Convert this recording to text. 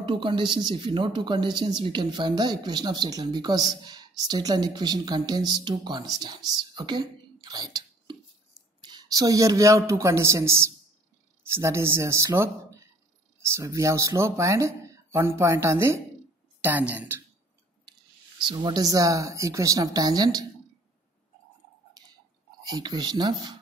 Two conditions. If you know two conditions, we can find the equation of straight line, because straight line equation contains two constants. Okay, right. So here we have two conditions. So that is slope. So we have slope and one point on the tangent. So what is the equation of tangent? Equation of